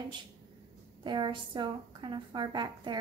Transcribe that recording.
They are still kind of far back there.